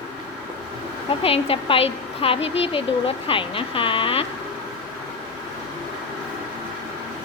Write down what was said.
ป้าแพงจะไปพาพี่ๆไปดูรถไถนะคะ